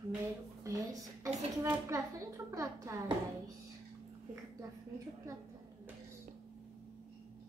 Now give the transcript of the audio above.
Primeiro esse. Esse aqui vai pra frente ou pra trás? Fica pra frente ou pra trás?